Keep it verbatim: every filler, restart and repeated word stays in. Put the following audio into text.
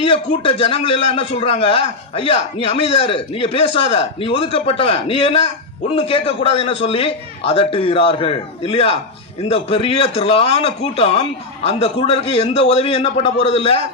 கூட்ட ஜனங்கள் எல்லாம் என்ன சொல்றாங்க? ஐயா, நீ அமைதியாரு, நீங்க பேசாத, நீ ஒதுக்கப்பட்டவன், நீ என்ன ஒண்ணு கேட்க கூடாது என்ன சொல்லி அதட்டுகிறார்கள் இல்லையா? இந்த பெரிய திரளான கூட்டம் அந்த குருடருக்கு எந்த உதவியும் என்ன பண்ண போறது இல்ல.